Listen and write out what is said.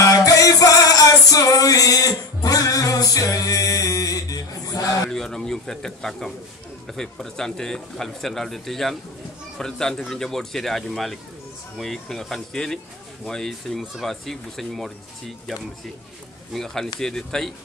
كيف أسوي كل شيء. Mooy ñaareelu yoonam ñu fee teg tànkam, dafay présenté xalif général de Tidiane, présenté fi njaboot Seydi Hadji Malick, muy ki nga xam ne seeni mooy sëñ Moustapha Sy bu sëñ Mor Sy jàmm si mi nga xam ne seeni tey.